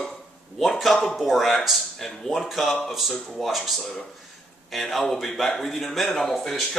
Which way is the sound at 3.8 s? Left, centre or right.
Centre.